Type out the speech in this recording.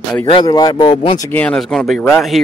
Now your other light bulb, once again, is going to be right here.